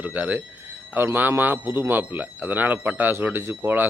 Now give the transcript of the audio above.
இருக்கார். அவர் மாமா புது மாப்பிள்ளை, அதனால் பட்டாசு வெடித்து கோலா.